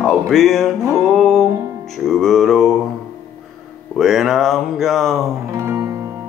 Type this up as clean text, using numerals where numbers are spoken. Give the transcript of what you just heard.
I'll be an old troubadour when I'm gone.